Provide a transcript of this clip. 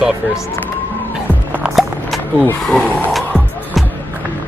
Off first. Oof.